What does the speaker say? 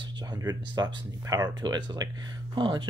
100 and stop sending power to it. So it's like, oh,